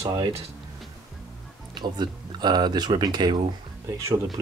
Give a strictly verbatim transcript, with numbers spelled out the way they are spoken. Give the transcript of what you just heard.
Side of the uh, this ribbon cable. Make sure the blue